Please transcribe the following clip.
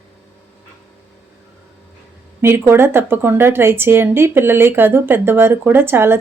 మీరు కూడా తప్పకుండా ట్రై చేయండి. పిల్లలే కాదు పెద్దవారు కూడా చాలా.